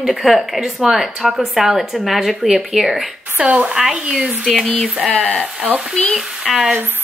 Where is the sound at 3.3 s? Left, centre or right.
Right.